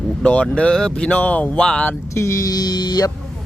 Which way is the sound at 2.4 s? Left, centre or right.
Left.